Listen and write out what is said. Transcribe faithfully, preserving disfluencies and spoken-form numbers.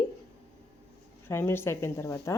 Five minutes అయిపోయిన తర్వాత.